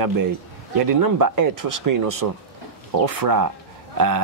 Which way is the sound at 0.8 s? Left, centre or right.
Right.